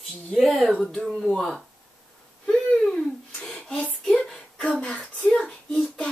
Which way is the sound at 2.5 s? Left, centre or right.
Centre.